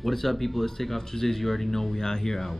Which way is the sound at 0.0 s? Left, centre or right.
Centre.